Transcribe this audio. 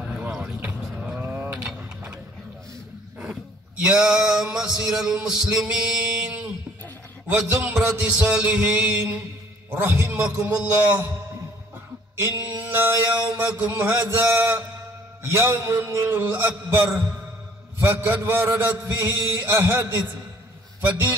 Ya ma'syiral muslimin wa zumrati salihin rahimakumullah. Inna yaumakum hadza yaumun akbar, faqad waradat fihi ahadits.